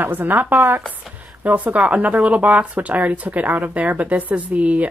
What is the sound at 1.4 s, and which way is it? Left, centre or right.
Speech, right.